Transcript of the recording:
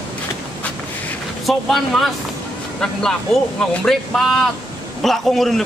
Sopan, Mas. Nak mlaku nganggo mripat. Mlaku ngurung.